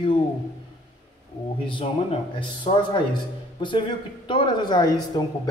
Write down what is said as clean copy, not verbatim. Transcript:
o rizoma, não. É só as raízes. Você viu que todas as raízes estão cobertas.